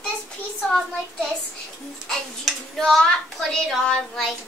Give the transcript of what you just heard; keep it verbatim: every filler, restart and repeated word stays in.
This piece on like this, and do not put it on like